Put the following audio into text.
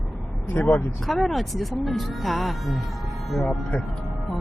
대박이지. 카메라가 진짜 성능이 좋다. 응, 내 앞에.